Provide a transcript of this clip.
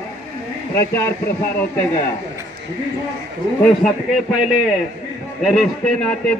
प्रचार प्रसार होते गया। तो सबके पहले रिश्ते नाते।